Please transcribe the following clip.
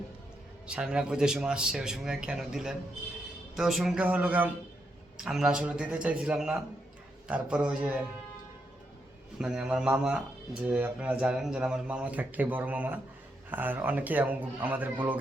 শারমিন আপু যে সময় আসছে ওই সময় কেন দিলেন? তো ওই সময় হলো আমরা আসলে দিতে চাইছিলাম না। তারপরে ওই যে মানে আমার মামা, যে আপনারা জানেন যে আমার মামা থাকতেই বড় মামা, আর অনেকেই আমাদের ব্লগ।